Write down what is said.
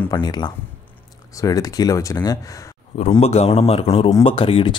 பண்ணிடலாம். ஸோ எடுத்து கீழே வச்சுடுங்க. ரொம்ப கவனமாக இருக்கணும், ரொம்ப கருகிடுச்சு.